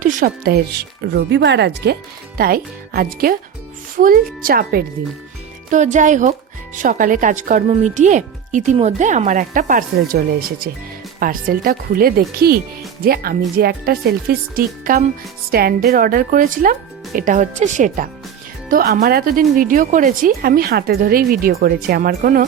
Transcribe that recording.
সপ্তাহের রবিবার আজকে, তাই আজকে ফুল চাপের দিন। তো যাই হোক, সকালে কাজকর্ম মিটিয়ে ইতিমধ্যে আমার একটা পার্সেল চলে এসেছে। পার্সেলটা খুলে দেখি যে আমি যে একটা সেলফি স্টিক কাম স্ট্যান্ডের অর্ডার করেছিলাম, এটা হচ্ছে সেটা। তো আমার এতদিন ভিডিও করেছি, আমি হাতে ধরেই ভিডিও করেছি, আমার কোনো